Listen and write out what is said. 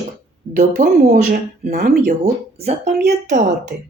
Допоможе нам його запам'ятати.